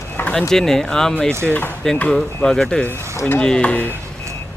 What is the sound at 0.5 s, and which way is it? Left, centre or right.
Speech, centre.